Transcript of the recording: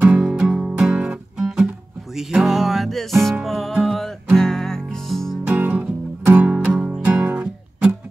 We are the Small Axe.